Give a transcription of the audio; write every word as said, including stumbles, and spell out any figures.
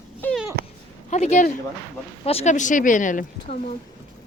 Hadi gel. Başka bir şey beğenelim. Tamam.